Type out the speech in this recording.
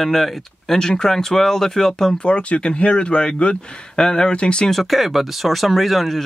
And engine cranks well, the fuel pump works, you can hear it very good, and everything seems okay, but for some reason